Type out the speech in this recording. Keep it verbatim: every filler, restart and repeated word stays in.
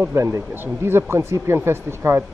Notwendig ist. Und diese Prinzipienfestigkeit